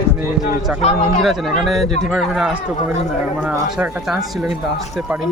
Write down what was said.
মানে চাকলার মন্দির আছে না, এখানে জেঠিমার আসতো কোনোদিন, মানে আসার একটা চান্স ছিল কিন্তু আসতে পারিনি।